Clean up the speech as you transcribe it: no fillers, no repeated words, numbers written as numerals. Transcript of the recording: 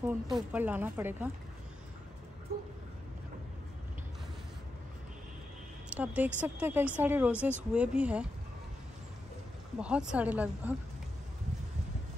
उनको ऊपर लाना पड़ेगा। तो आप देख सकते हैं कई सारे रोज़ेस हुए भी हैं, बहुत सारे लगभग।